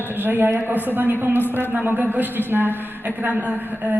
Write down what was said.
Że ja jako osoba niepełnosprawna mogę gościć na ekranach.